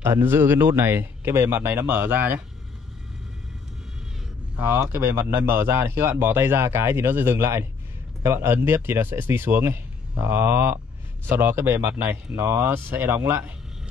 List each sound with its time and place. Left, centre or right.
0.0 s speech: right
4.9 s speech: right